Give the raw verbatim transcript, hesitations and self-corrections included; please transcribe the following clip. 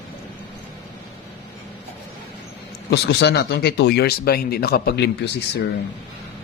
Kuskusan naton kay two years ba hindi nakapaglimpyo si sir.